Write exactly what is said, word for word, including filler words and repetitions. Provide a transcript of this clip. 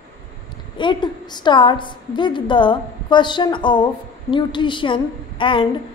It starts with the question of nutrition and